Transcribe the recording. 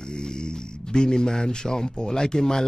Beenie Man, Sean Paul. Like in my